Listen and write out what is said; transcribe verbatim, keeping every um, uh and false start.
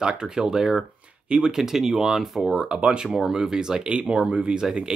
Doctor Kildare. He would continue on for a bunch of more movies, like eight more movies, I think.